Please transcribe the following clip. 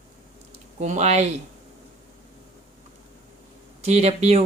กลุ่ม I TW.